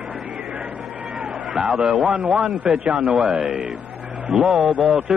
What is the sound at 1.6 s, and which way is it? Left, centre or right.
Speech, right.